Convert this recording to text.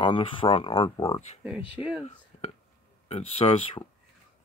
On the front artwork. There she is. It says.